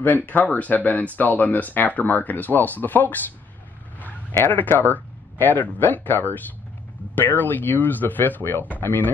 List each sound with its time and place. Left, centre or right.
0.0 s speech: left
4.6 s speech: left